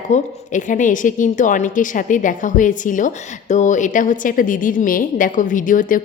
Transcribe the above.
দেখো এখানে এসে কিন্তু অনেকের সাথেই দেখা হয়েছিল। তো এটা হচ্ছে একটা দিদির মেয়ে, দেখো ভিডিওতে।